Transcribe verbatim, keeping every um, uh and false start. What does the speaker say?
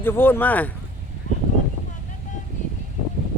อยู่พูดมา